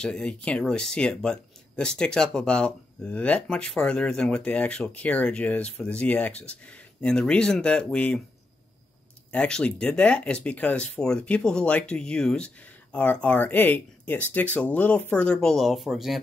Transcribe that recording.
You can't really see it, but this sticks up about that much farther than what the actual carriage is for the Z-axis. And the reason that we actually did that is because for the people who like to use our R8, it sticks a little further below. For example,